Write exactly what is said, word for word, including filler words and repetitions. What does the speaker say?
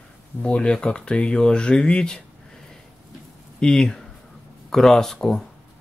Более как-то ее оживить. И краску.